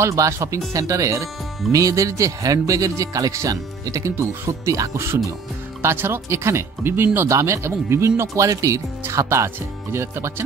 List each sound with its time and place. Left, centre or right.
0.0 s speech: right
4.1 s speech: right
4.5 s speech: right
7.2 s speech: right